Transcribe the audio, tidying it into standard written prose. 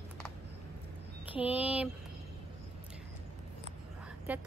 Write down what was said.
Ok. Kết.